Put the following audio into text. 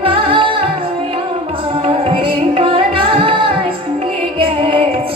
আমারে কাদায় কে গেছে।